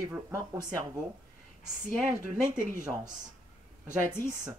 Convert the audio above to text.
Développement au cerveau, siège de l'intelligence. Jadis,